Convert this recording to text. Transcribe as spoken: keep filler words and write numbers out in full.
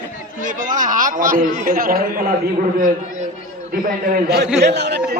আমাদের এর পরের খেলা বি গ্রুপের ডিফেন্ডারের।